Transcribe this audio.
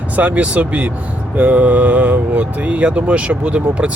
Самі собі. От. І я думаю, що будемо працювати.